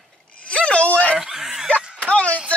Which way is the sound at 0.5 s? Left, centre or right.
Left.